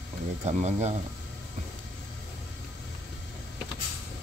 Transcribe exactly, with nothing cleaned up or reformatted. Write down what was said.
왜 이렇게 안 맞냐?